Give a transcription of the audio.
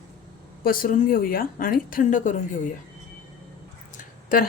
पसरून घेऊया आणि थंड करून घेऊया. तर.